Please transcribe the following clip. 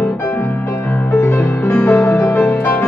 (no speech)